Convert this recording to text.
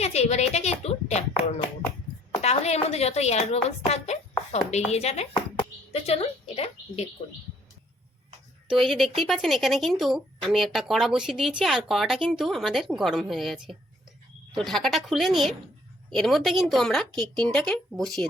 ঠিক আছে, এবারে এটাকে একটু ট্যাপ করে নেবো, তাহলে এর মধ্যে যত এয়ার বাবলস থাকবে সব বেরিয়ে যাবে। তো চলুন এটা বেক করি। তো এই যে দেখতেই পাচ্ছেন, এখানে কিন্তু আমি একটা কড়া বসিয়ে দিয়েছি, আর কড়াটা কিন্তু আমাদের গরম হয়ে গেছে। তো ঢাকাটা খুলে নিয়ে এর মধ্যে কিন্তু আমরা কেক টিনটাকে বসিয়ে।